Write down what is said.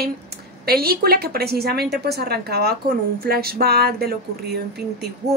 Película que precisamente pues arrancaba con un flashback de lo ocurrido en Infinity War.